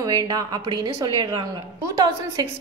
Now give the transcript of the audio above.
வேண்டாம் அப்படின்னு சொல்லிடுறாங்க. 2006.